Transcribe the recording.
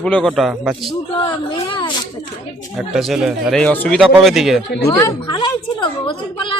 গুলো কটা বাচ্চা? দুটো মেয়ে আর একটা ছেলে। একটা ছেলে। আর এই অসুবিধা কবে দিকে? ওর ভালোই ছিল, ওষুধ পালা।